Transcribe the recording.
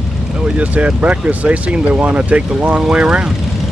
Well, we just had breakfast. They seem to want to take the long way around.